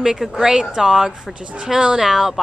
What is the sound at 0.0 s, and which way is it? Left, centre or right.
Speech, centre.